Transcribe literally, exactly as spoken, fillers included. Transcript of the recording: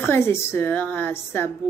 Frères et sœurs à Sabo.